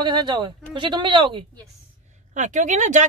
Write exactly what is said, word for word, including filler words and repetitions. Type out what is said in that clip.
के साथ जाओगे? खुशी तुम भी जाओगी? यस। हाँ, क्योंकि ना जा।